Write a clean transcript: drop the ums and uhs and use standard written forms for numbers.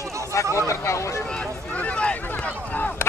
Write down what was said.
Сега контрата лошо.